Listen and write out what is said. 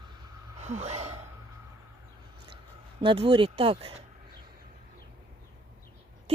Фух. На дворі так.